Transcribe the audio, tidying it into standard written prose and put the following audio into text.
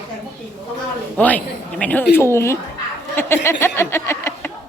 โอ้ย อย่าแม่นเหือสูง